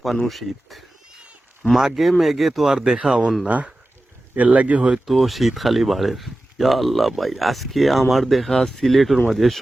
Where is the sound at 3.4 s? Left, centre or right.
Right.